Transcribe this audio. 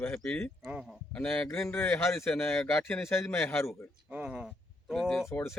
છે પીળી. હા હા અને ગ્રીનરી સારી છે અને ગાંઠિયાની સાઈઝમાં સારું છે. હા હા તો જે છોડ છે.